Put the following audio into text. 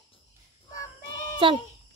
चल.